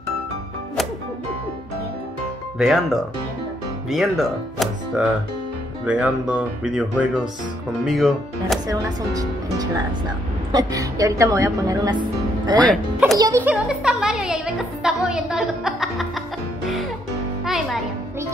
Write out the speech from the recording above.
Veando. Viendo. Está veando videojuegos conmigo. Voy a hacer unas enchiladas, no. Y ahorita me voy a poner unas. Y yo dije, ¿dónde está Mario? Y ahí vengo, se está moviendo algo. Ay, Mario.